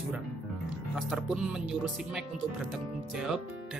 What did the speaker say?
Jurang. Rooster pun menyuruh si Mike untuk bertanggung jawab.